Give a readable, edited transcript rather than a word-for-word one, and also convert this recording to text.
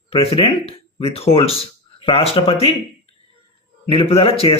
President విత్హోల్డ్స్, రాష్ట్రపతి నిలుపుదల.